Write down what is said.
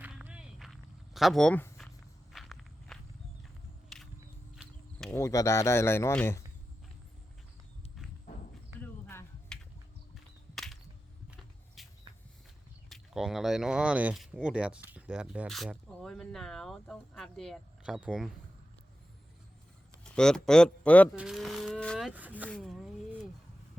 ครับผม โอ้ยป้าดาได้อะไรเนาะนี่ มาดูค่ะ กล่องอะไรเนาะนี่โอ้แดดแดดแดดแดด โอ้ยมันหนาวต้องอาบแดด ครับผม เปิดเปิดเปิด เปิดนี่ไง